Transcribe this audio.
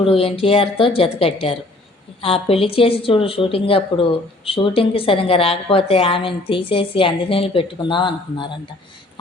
ఎన్టీఆర్తో జతకట్టారు. ఆ పెళ్లి చేసి చూడు షూటింగ్ అప్పుడు షూటింగ్కి సరిగ్గా రాకపోతే ఆమెను తీసేసి అంజలిని పెట్టుకుందాం అనుకున్నారంట.